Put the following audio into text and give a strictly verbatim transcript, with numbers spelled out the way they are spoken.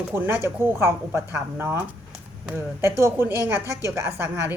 คุณน่าจะคู่ครองอุปถัมภ์เนาะ เออแต่ตัวคุณเองอะถ้าเกี่ยวกับอสังหาริ